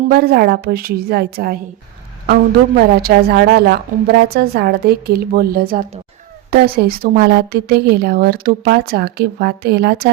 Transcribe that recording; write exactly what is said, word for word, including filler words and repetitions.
उंबर झाडापाशी जायचं आहे. औदुंबराच्या झाडाला उंबराचं झाड देखील बोललं जातं. तसेच तुम्हाला तिथे गेल्यावर तुपाचा किंवा तेलाचा.